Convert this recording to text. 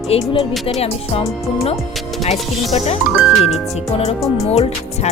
এইগুলোর ভিতরে আমি সম্পূর্ণ আইসক্রিম কটা বসিয়ে নিচ্ছি, কোনো রকম মোল্ড ছাড়া।